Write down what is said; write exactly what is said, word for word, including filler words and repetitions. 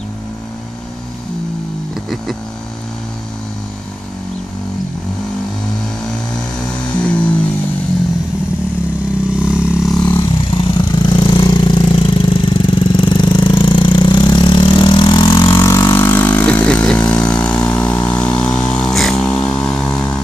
(no speech)